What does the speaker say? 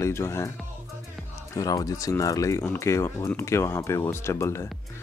जो हैं राव अजीत सिंह नारलई, उनके वहाँ पे वो स्टेबल है।